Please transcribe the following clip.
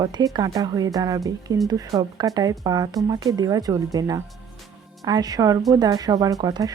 পথে কাঁটা হয়ে দাঁড়াবে, কিন্তু সব কাঁটায় পা তোমাকে দেওয়া চলবে না। আর সর্বদা সবার কথা।